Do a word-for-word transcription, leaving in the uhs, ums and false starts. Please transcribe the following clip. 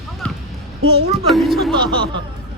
와, 오른발 미쳤다.